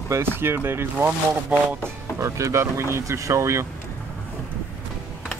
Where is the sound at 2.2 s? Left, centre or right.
Right.